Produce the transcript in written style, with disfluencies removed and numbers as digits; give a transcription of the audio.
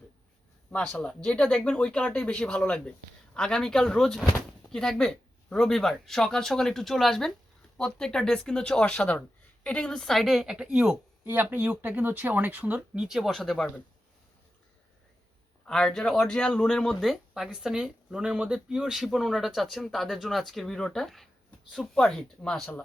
মাশাআল্লাহ, যেটা দেখবেন ওই কালারটাই বেশি ভালো লাগবে। আগামীকাল রোজ কি থাকবে? রবিবার সকাল সকাল একটু চলে আসবেন। প্রত্যেকটা ড্রেস কিন্তু হচ্ছে অসাধারণ। এটা কিন্তু সাইডে একটা ইয়োক, এই আপনি ইয়োকটা কিন্তু হচ্ছে অনেক সুন্দর, নিচে বসাতে পারবেন। আর যারা অরিজিনাল লোনের মধ্যে, পাকিস্তানি লোনের মধ্যে পিওর শিফন ওনাটা চাচ্ছেন, তাদের জন্য আজকের ভিডিওটা সুপার হিট মাশাআল্লাহ।